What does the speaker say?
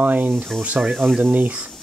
Or sorry, underneath.